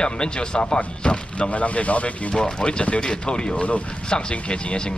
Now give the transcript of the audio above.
毋免招320，两个人加共我买姜母，予你食著你会讨你学乐，送先摕钱的先。